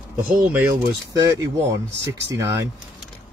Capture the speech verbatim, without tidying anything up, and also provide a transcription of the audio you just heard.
The whole meal was thirty-one sixty-nine.